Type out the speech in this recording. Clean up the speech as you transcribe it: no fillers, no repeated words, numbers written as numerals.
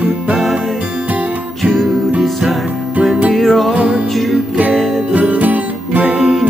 Goodbye to desire when we are together. Rain.